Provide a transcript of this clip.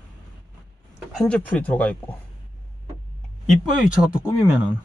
핸즈프리 들어가 있고 이뻐요. 이 차가 또 꾸미면은.